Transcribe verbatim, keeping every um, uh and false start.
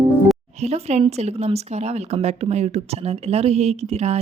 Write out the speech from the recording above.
Hello friends, ಎಲ್ರಿಗೂ ನಮಸ್ಕಾರ. Welcome back to my YouTube channel. ಎಲ್ಲರೂ ಹೇಗಿದ್ದೀರಾ?